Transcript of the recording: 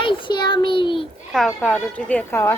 আমি। খাও খাও, রুটি দিয়ে খাও।